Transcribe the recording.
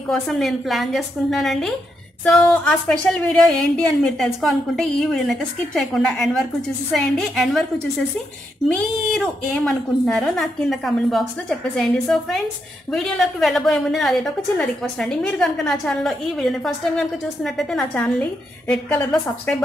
కోసం నేను ప్లాన్ చేసుకుంటున్నానండి. సో ఆ స్పెషల్ వీడియో ఏంటి అని మీరు తెలుసుకోవాలనుకుంటే ఈ వీడియోని అయితే స్కిప్ చేయకుండా ఎండ్ వరకు చూసేసేయండి. ఎండ్ వరకు చూసేసి మీరు ఏమనుకుంటున్నారో నాకు కింద కమెంట్ బాక్స్లో చెప్పేసేయండి. సో ఫ్రెండ్స్, వీడియోలోకి వెళ్ళబోయే ముందు నాదైతే ఒక చిన్న రిక్వెస్ట్ అండి. మీరు కనుక నా ఛానల్లో ఈ వీడియోని ఫస్ట్ టైం కనుక చూస్తున్నట్టయితే నా ఛానల్ని రెడ్ కలర్లో సబ్స్క్రైబ్